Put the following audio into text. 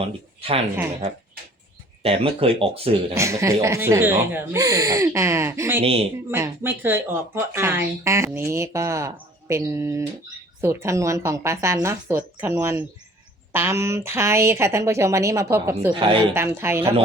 อีกท่านหนึ่งนะครับ แต่ไม่เคยออกสื่อนะครับ ไม่เคยออก ไม่เคย สื่อเนาะ ค่ะไม่เคย อ่า ไม่ นี่ ไม่เคยออกเพราะอาย ค่ะนี้ก็เป็นสูตรคำนวณของป้าสั้นเนาะสูตรคำนวณตามไทยค่ะท่านผู้ชมวันนี้มาพบกับสูตรคำนวณตามไทยเนาะ